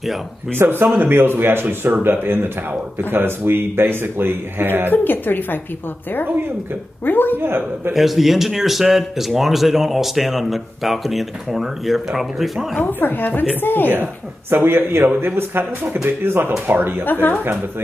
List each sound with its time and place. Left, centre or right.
0.6 s a man's voice: right
0.8 s speech: right
1.1 s a man's voice: right
4.9 s a woman's voice: left
7.1 s a woman's voice: left
7.3 s a man's voice: right
7.9 s a man's voice: centre
12.8 s a woman's voice: left
14.5 s a man's voice: right
17.0 s a woman's voice: left